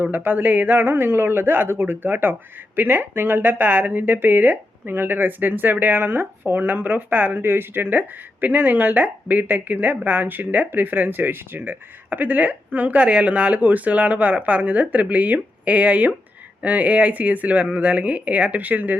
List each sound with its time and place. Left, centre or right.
0.0 s speech: right
0.8 s speech: right